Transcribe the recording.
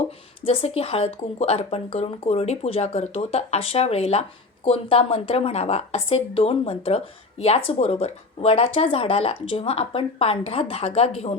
जसं की हळद कुंकू अर्पण करून कोरडी पूजा करतो, तर अशा वेळेला कोणता मंत्र म्हणावा असे दोन मंत्र. याचबरोबर वडाच्या झाडाला जेव्हा आपण पांढरा धागा घेऊन.